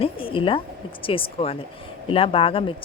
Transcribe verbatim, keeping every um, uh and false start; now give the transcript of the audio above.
ఇలా మిక్స్ చేసుకోవాలి. ఇలా బాగా మిక్స్.